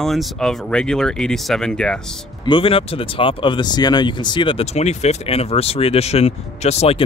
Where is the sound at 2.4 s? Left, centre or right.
Left.